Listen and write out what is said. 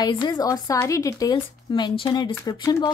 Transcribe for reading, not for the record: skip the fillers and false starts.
Prices और सारी details mention है डिस्क्रिप्शन बॉक्स।